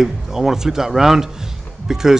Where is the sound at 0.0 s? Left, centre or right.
Centre.